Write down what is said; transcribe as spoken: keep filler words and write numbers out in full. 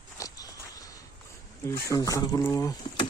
এই সংখ্যাগুলো।